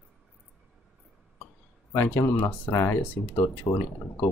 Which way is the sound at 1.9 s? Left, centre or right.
Left.